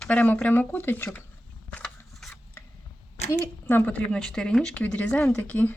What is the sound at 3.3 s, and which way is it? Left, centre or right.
Speech, centre.